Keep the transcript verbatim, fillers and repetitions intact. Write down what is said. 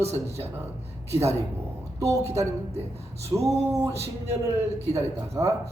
선지자는 기다리고 또 기다리는데 수십 년을 기다리다가.